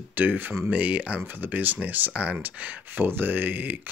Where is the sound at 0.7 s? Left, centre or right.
Right.